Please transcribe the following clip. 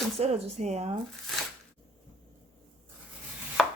좀 썰어주세요.